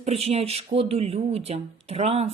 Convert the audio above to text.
Спричиняють шкоду людям, транспорту.